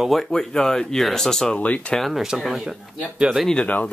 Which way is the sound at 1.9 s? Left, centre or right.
Centre.